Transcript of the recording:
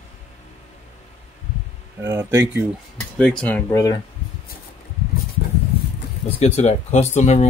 Thank you, big time, brother. Let's get to that custom, everyone.